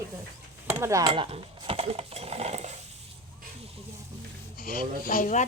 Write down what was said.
ธรรมดาละ ไปวัด